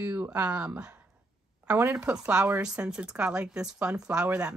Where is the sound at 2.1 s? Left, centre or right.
Centre.